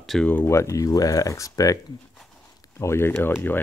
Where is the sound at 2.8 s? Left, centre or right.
Left.